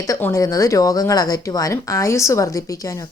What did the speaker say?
ഉണരുന്നത് രോഗങ്ങൾ അകറ്റുവാനും ആയുസ് വർദ്ധിപ്പിക്കാനും.